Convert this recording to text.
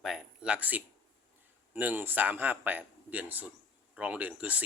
8 หลัก 10 1 3 5 8 เด่นสุด รองเด่นคือ